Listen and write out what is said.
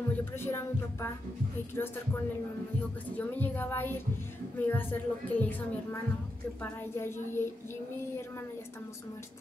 Como yo prefiero a mi papá y quiero estar con él, mi mamá dijo que si yo me llegaba a ir, me iba a hacer lo que le hizo a mi hermano, que para ella yo y mi hermano ya estamos muertos.